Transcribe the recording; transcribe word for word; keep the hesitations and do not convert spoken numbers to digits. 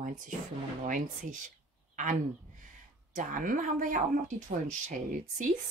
neunzig fünfundneunzig an. Dann haben wir ja auch noch die tollen Chelseas.